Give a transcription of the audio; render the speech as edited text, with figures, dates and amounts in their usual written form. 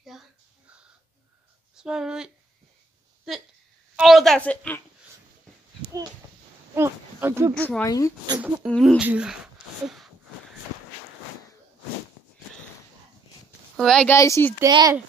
Yeah. It's not really. Oh, that's it. I'm trying to end you. Alright, guys, he's dead.